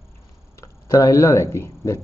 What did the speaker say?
Traerla de aquí, de